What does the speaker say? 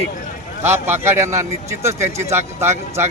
हा पाखाड यांना निश्चितच त्यांची जाग.